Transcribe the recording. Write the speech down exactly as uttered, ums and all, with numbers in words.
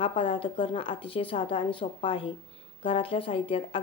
हा पदार्थ करणं अतिशय साधा आणि सोपा आहे. घरातल्या साहित्यात.